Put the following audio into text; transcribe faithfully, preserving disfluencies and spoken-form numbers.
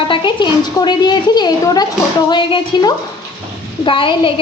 তাকে চেঞ্জ করে দিয়েছি, যেহেতু ওটা ছোটো হয়ে গেছিলো, গায়ে লেগে।